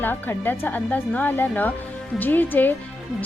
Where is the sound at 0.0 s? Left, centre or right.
Left.